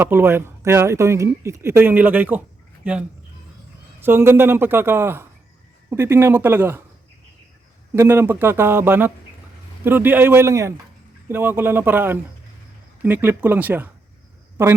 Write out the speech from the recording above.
Couple wire. Kaya ito yung nilagay ko. Yan. So ang ganda ng kung titingnan mo talaga, ang ganda ng pagkakabanat. Pero DIY lang yan. Ginawa ko lang ng paraan. Kiniklip ko lang siya. Para